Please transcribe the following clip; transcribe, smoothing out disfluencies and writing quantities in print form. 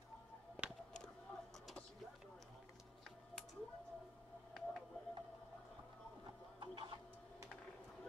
Don't see that very often. By the way, I don't know if the Bible.